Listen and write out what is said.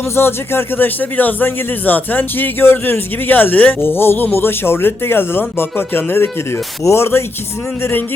Alacak arkadaşlar, birazdan gelir zaten. Ki gördüğünüz gibi geldi. Oha oğlum, o da Chevrolet de geldi lan. Bak bak, yanlayarak geliyor. Bu arada ikisinin de rengi